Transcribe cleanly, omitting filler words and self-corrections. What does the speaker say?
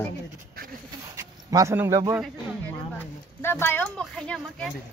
Masa nung bebo. Da bayom bo khaina make.